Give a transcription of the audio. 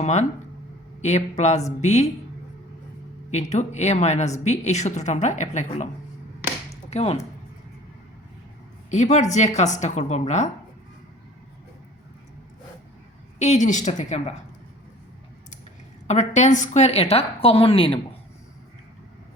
সমান a plus b into a minus b, এই সূত্রটা আমরা অ্যাপ্লাই করলাম, কেমন? এবার যে কাজটা করব আমরা, এই জিনিসটা থেকে আমরা টেন স্কোয়ার এটা কমন নিয়ে নেব।